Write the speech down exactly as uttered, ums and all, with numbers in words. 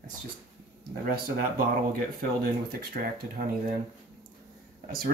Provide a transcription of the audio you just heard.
That's just the rest of that bottle will get filled in with extracted honey then. Uh, so we're